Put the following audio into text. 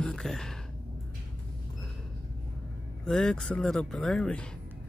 Okay. Looks a little blurry.